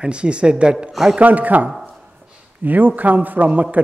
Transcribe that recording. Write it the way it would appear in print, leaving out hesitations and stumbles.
And she said that, I can't come. You come from Makkah.